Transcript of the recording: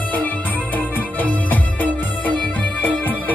(no speech)